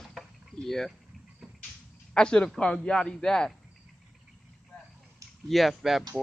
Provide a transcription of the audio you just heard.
Yeah. I should have called Yachty that. Yeah, fat boy.